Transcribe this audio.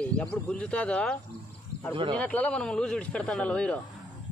ఎప్పుడు గుంజుతుందో అప్పుడు గుంజినట్లలో మనం లూజ్ విడిచిపెడతాం వైరు.